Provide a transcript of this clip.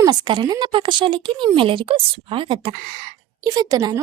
ನಮಸ್ಕಾರ, ನನ್ನ ಪಾಕಶಾಲೆಗೆ ನಿಮ್ಮೆಲ್ಲರಿಗೂ ಸ್ವಾಗತ. ಇವತ್ತು ನಾನು